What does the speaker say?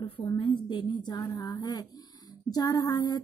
Performance देने जा रहा है।